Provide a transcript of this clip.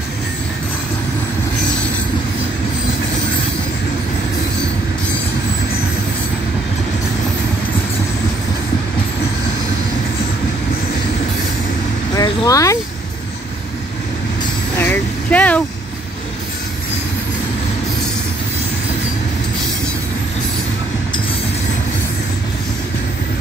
There's one. There's two.